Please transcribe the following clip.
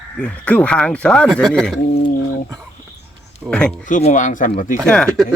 คือหางซ่อนซะนี่ โอ้ โอ้ คือมาวางสั่นว่าติคือ